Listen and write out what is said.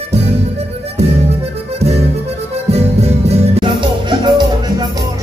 Tambor, tambor, tambor.